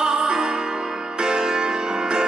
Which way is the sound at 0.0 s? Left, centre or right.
Right.